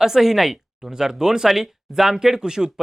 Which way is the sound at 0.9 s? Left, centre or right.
Right.